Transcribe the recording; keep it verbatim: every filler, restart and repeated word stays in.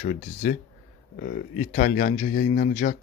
Dizi. İtalyanca yayınlanacak.